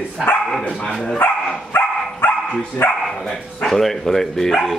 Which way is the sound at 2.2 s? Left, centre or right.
Left.